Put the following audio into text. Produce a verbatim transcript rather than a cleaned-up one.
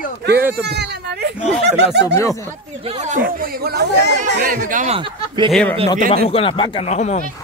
¿Qué es esto? Se la asumió. Llegó la U, llegó la U. Sí, mi cama. Eh, nosotros vamos con la paca, no vamos.